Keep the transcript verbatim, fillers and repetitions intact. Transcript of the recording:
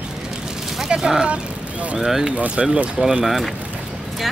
មកទៅ អាហើយបងស្រីលោកស្គាល់ណានេះ?